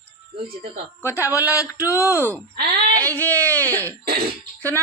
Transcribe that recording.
কথা বলো একটু। এই যে।